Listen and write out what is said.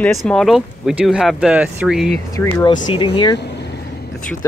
In this model, we do have the three row seating here. The